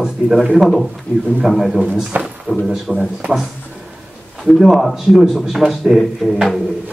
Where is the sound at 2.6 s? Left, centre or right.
Centre.